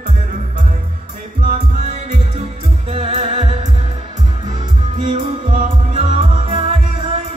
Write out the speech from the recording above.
ไปรถไฟให้ปลอดภัยในทุกๆแดน ผิวของยอไงให้